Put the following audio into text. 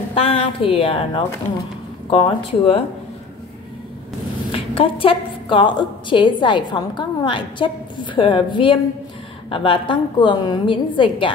Ta thì nó có chứa các chất có ức chế giải phóng các loại chất viêm và tăng cường miễn dịch.